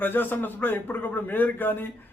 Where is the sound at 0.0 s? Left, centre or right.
Left.